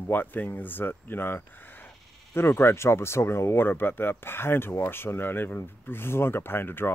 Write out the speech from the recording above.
White things that, you know, they do a great job of absorbing all the water, but they're a pain to wash and they're an even longer pain to dry.